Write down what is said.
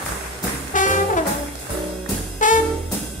(no speech)